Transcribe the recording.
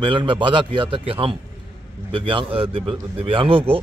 सम्मेलन में वादा किया था कि हम दिव्यांगों को।